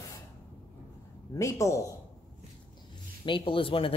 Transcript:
Maple. Maple is one of the